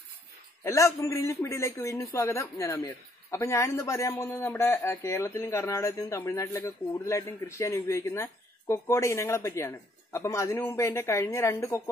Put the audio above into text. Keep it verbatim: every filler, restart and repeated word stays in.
എല്ലാവർക്കും green leaf മീഡിയയിലേക്ക് വീണ്ടും സ്വാഗതം. ഞാൻ അമീർ. അപ്പൊ ഞാനിന്ന് പറയാൻ പോകുന്നത് നമ്മുടെ കേരളത്തിലും കർണാടകത്തിലും തമിഴ്നാട്ടിലൊക്കെ കൂടുതലായിട്ടും കൃഷി ചെയ്യാൻ ഉപയോഗിക്കുന്ന കൊക്കോയുടെ ഇനങ്ങളെ പറ്റിയാണ്. അപ്പം അതിനു മുമ്പ് എന്റെ കഴിഞ്ഞ രണ്ട് കൊക്കോ